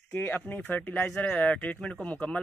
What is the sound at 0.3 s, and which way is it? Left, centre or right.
Speech, centre.